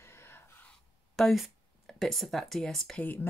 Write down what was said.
Both bits of that DSP